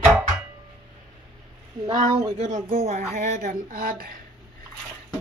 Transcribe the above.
Now we're gonna go ahead and add.